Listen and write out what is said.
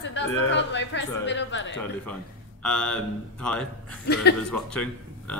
That's the problem. I pressed the middle button. Totally fine. Hi, whoever's watching.